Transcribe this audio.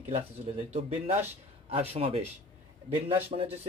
ক্লাসে চলে যাই। তো বিন্যাস আর সমাবেশ। বিন্যাস মানে হচ্ছে।